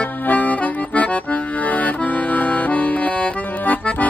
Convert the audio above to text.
(no speech)